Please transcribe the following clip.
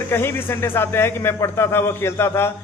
कहीं भी सेंटेंस आते हैं कि मैं पढ़ता था, वह खेलता था।